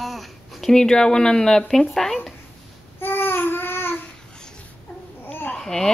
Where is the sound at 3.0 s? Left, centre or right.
Left.